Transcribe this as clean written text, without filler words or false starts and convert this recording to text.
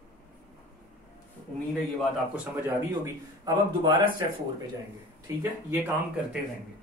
तो उम्मीद है ये बात आपको समझ आ गई होगी। अब आप दोबारा स्टेप 4 पे जाएंगे, ठीक है, ये काम करते रहेंगे।